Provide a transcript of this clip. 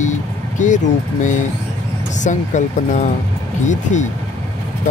के रूप में संकल्पना की थी।